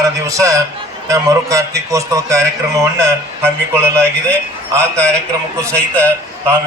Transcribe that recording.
ದಿವಸ ಮರು ಕಾರ್ತಿಕೋತ್ಸವ ಕಾರ್ಯಕ್ರಮವನ್ನು ಹಮ್ಮಿಕೊಳ್ಳಲಾಗಿದೆ. ಆ ಕಾರ್ಯಕ್ರಮಕ್ಕೂ ಸಹಿತ ತಾವು.